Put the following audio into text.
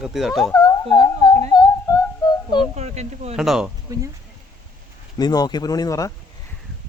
എത്തിയതാട്ടോ. Phone നോക്കണേ, phone കുഴക്കന്റെ. കണ്ടോ? കുഞ്ഞ്. നീ നോക്കിയ പൊന്നുമണി എന്ന് പറ.